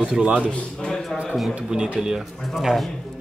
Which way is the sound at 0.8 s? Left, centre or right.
Centre.